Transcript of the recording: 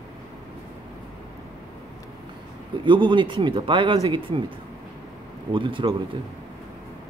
이 부분이 T입니다. 빨간색이 T입니다. 어딜 T라 그러지?